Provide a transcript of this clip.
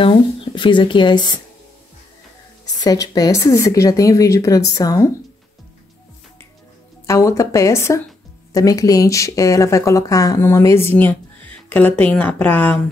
Então, fiz aqui as 7 peças, esse aqui já tem vídeo de produção. A outra peça da minha cliente, ela vai colocar numa mesinha que ela tem lá pra